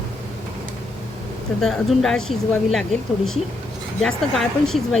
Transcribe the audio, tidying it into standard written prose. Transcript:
तर अजून डाळ शिजवावी लागेल थोडीशी, जास्त गाळ पण शिजवायची.